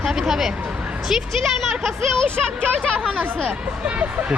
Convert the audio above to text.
Tabi tabi. Çiftçiler markası Uşak Köy Tarhanası.